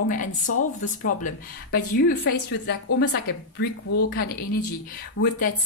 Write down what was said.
And solve this problem. But you faced with like almost like a brick wall kind of energy with that.